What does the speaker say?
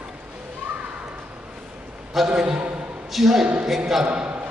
はじめに賜杯返還。